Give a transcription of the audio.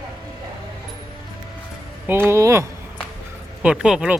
โอ้ โผดพวกพะโล